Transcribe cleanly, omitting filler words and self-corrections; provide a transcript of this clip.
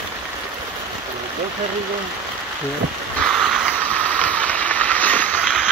Hasta las 12, Rigo. Sí.